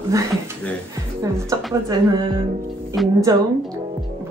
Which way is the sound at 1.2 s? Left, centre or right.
Centre.